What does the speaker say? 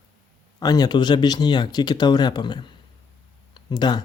А ні, тут вже більш ніяк, тільки таурепами. Да.